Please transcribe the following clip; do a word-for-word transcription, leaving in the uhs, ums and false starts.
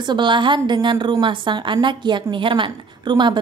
Bersebelahan dengan rumah sang anak yakni Herman. Rumah.